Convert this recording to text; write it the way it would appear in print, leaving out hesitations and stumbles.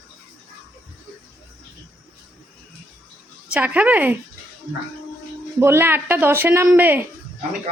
চা খাবে? বললে 8:10-এ নামবে। আমি।